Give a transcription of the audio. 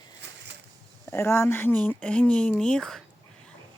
Ран гнійних.